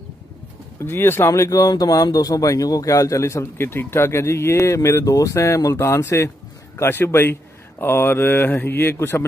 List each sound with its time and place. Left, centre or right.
0.7 s speech: left